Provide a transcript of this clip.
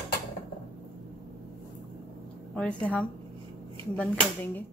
और इसे हम बंद कर देंगे।